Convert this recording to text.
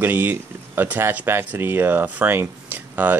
Going to attach back to the frame.